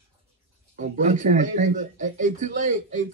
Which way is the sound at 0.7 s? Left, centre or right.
Right.